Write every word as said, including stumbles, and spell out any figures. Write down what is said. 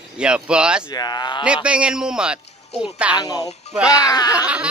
Ya, Bos. Ya. Nek pengen mumet, utang obang.